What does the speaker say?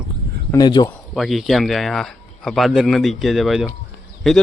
અને જો બાકી કેમ છે અહીંયા, આ ભાદર નદી કે છે ભાઈ. જો એ તો.